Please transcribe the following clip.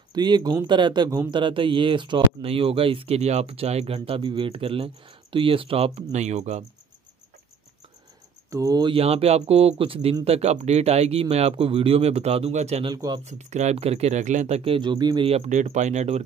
तो ये घूमता रहता है, घूमता रहता है, ये स्टॉप नहीं होगा। इसके लिए आप चाहे घंटा भी वेट कर लें तो ये स्टॉप नहीं होगा। तो यहाँ पे आपको कुछ दिन तक अपडेट आएगी, मैं आपको वीडियो में बता दूंगा। चैनल को आप सब्सक्राइब करके रख लें ताकि जो भी मेरी अपडेट पाई नेटवर्क।